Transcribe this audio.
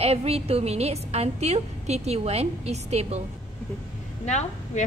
Every 2 minutes until TT1 is stable. Okay. Now we